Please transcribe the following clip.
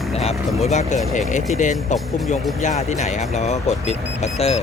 นะครับ สมมุติว่าเกิดเหตุอุบัติเหตุตกพุ่มยงพุ่มหญ้าที่ไหนครับ เราก็กด buzzer.